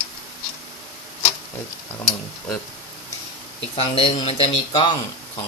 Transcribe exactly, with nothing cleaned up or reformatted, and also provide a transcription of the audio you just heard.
ปึ๊บแล้วก็หมุนปึ๊บ อีกฝั่งหนึ่งมันจะมีกล้องของ